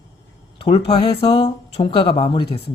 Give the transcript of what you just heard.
돌파해서 종가가 마무리됐습니다.